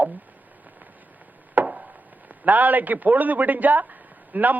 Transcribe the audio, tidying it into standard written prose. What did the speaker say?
நாளைக்கு பொழுது விடிஞ்சா நம்ம.